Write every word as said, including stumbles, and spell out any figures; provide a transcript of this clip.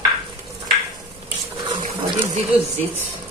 غادي نزيدو الزيت.